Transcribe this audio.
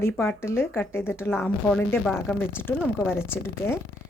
ഈ പാർട്ടിൽ കട്ട് ചെയ്തിട്ടുള്ള ആം ഹോളിന്റെ ഭാഗം വെച്ചിട്ടും നമുക്ക് വരച്ചെടുക്കേ.